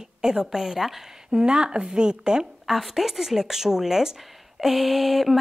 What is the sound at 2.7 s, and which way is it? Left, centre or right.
Speech, centre.